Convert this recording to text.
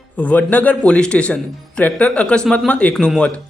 Vadnagar police station tractor અકસ્માતમાં એકનું મોત.